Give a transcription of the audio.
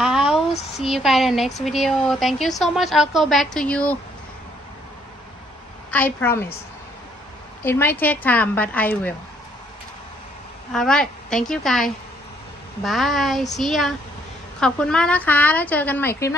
I'll see you guys in the next video. Thank you so much. I'll go back to you. I promise. It might take time, but I will. Alright, thank you guys. Bye. See ya. ขอบคุณมากนะคะ แล้วเจอกันใหม่คลิปหน้า.